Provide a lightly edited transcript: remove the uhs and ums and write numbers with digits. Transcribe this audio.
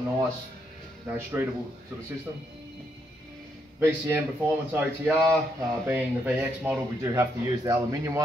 Nice, you know, streetable sort of system. VCM Performance OTR, being the VX model, we do have to use the aluminium one.